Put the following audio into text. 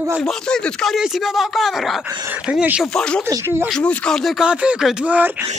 Блядь, ты скорее себя на камеру. Ты мне еще по жуточке, я жму с каждой копейкой, тварь.